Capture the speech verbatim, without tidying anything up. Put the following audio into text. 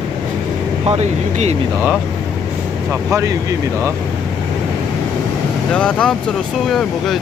팔 위 육 위입니다. 자, 팔 위 육 위입니다. 제가 다음 주로 수요일 목요일.